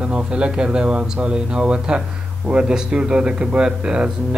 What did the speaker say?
نافله کرده و امثال این‌ها و دستور داده که باید از.